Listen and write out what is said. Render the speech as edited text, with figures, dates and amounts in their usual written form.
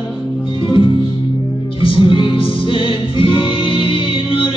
Και σβήσε την.